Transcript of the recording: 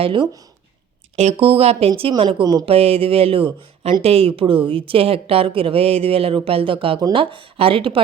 ఎక్కువగా పెంచి మనకు 35,000 అంటే ఇప్పుడు ఇచ్చే హెక్టారుకు 25,000 రూపాయలతో కాకుండా అరటి.